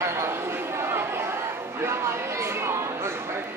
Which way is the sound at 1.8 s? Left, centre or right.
Right.